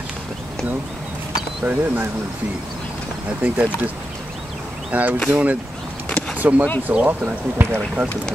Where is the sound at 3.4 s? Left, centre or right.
Right.